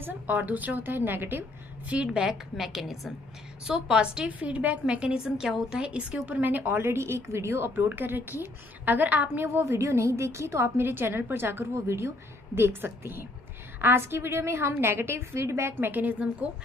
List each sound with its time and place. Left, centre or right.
0.0 s a woman's voice: right
2.0 s a woman's voice: centre
5.8 s a woman's voice: centre
6.8 s a woman's voice: right